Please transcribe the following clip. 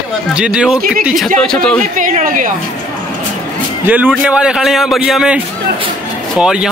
ये देखो कितनी छतों छतों ये लूटने वाले खड़े हैं यहाँ बगिया में। और यहाँ।